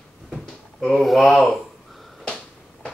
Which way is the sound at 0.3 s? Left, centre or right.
Centre.